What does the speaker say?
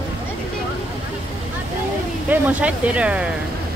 Peb mus saib theater.